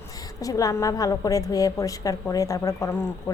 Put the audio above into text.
তো সেগুলো আম্মা ভালো করে ধুয়ে পরিষ্কার করে তারপরে গরম করে।